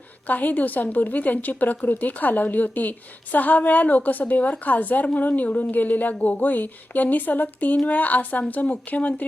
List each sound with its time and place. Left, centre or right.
0.3 s a woman's voice: left